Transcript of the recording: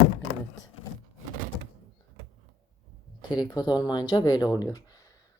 Evet. Tripod olmayınca böyle oluyor.